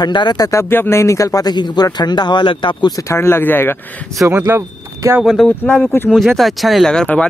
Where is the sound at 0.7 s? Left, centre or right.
Left.